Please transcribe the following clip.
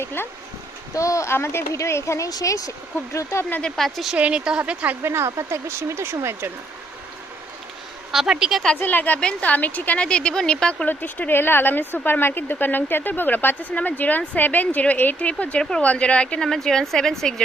দেখলাম। তো আমাদের ভিডিও এখানেই শেষ। খুব দ্রুত আপনাদের পাচ্ছে সেরে নিতে হবে, থাকবে না, অফার থাকবে সীমিত সময়ের জন্য। অফারটিকে কাজে লাগাবেন। তো আমি ঠিকানা দিয়ে দিব, Nipa cloth store, rail আলামী super market, দোকান নং 73, বগুড়া। Purchase number 01708340410, একটা নাম্বার 01760।